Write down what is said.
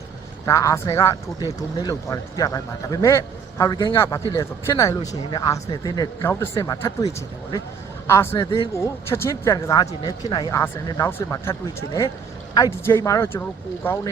ဒါအာဆင်နယ်က total dominate လုပ်သွားတယ်ဒုတိယပိုင်းမှာ။ဒါပေမဲ့ Harry Kane ကဘာဖြစ်လဲဆိုဖြစ်နိုင်လို့ရှိရင်လည်းအာဆင်နယ်သင်းနဲ့နောက်တစ်ဆင့်မှာထပ်တွေ့ချင်တယ်ပေါ့လေ။အာဆင်နယ်သင်းကိုချက်ချင်းပြန်ကစားချင်တယ်ဖြစ်နိုင်ရင်အာဆင်နယ်နဲ့နောက်ဆင့်မှာထပ်တွေ့ချင်တယ်အဲ့ဒီချိန်မှာတော့ကျွန်တော်တို့ကိုကောင်းတဲ့